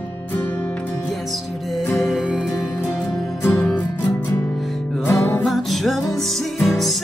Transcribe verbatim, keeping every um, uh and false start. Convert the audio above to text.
Yesterday, all my troubles seem.